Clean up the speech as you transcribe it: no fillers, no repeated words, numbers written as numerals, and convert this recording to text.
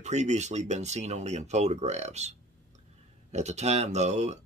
Previously been seen only in photographs. At the time, though,